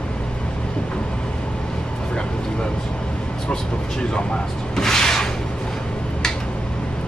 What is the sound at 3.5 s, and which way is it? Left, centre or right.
Speech, left.